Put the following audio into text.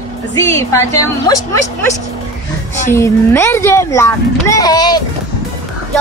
Zi, facem mușchi, mușchi, mușchi. Și mergem la Mac.